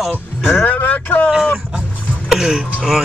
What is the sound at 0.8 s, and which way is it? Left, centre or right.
Speech, left.